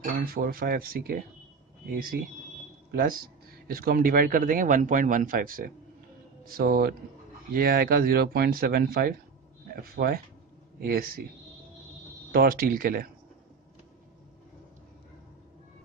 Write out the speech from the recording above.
0.45 FCK AC plus, इसको हम divide कर देंगे 1.15 से, सो ये आएगा 0.75 FY ASC tall steel के लिए।